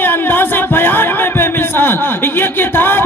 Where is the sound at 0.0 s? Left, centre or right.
Left.